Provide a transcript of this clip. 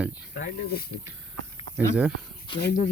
এই যে।